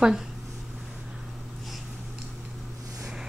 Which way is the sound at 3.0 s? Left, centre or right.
Centre.